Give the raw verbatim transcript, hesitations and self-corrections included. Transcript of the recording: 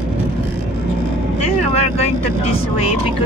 Then we're going to this way because.